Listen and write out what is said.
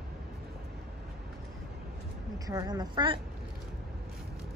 You come around the front.